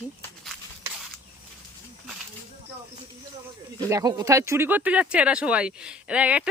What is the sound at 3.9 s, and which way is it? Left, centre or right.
Speech, centre.